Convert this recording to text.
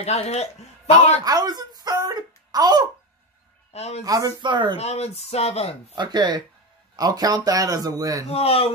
I got hit. Fuck! I was in third! Oh! I'm in third. I'm in seventh. Okay. I'll count that as a win. Oh,